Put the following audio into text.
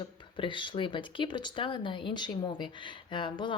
Прийшли батьки, прочитали на іншій мові. Була.